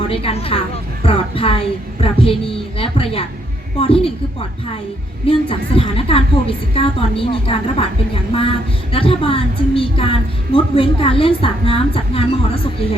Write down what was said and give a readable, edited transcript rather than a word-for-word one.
ด้วยกันค่ะ ปลอดภัย ประเพณี และประหยัดปอที่ 1 คือปลอดภัย เนื่องจากสถานการณ์โควิด -19 ตอนนี้มีการระบาดเป็นอย่างมาก รัฐบาลจึงมีการงดเว้นการเล่นสาดน้ำจัดงานมหรสพใหญ่ๆ